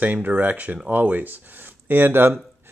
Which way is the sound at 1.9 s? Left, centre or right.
Right.